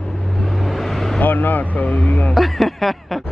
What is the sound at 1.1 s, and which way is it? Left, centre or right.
Speech, left.